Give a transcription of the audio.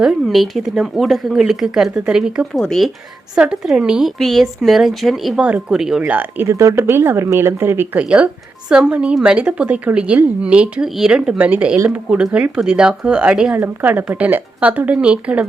நேற்றைய தினம் ஊடகங்களுக்கு கருத்து தெரிவிக்கும் போதே சட்டத்தரணி PS Niranjan இவ்வாறு கூறியுள்ளார். இது தொடர்பில் அவர் மேலும் தெரிவிக்கையில், செம்மணி மனித புதைக்குழியில் நேற்று 2 மனித எலும்புக்கூடுகள் புதிதாக அடையாளம் காணப்பட்டன. அத்துடன் ஏற்கனவே